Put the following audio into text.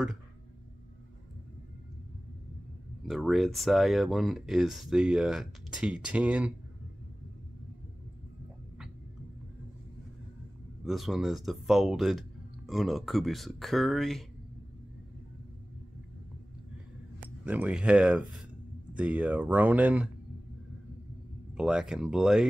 The red Saya one is the T10. This one is the folded Uno Kubizukuri. Then we have the Ronin Black and Blade.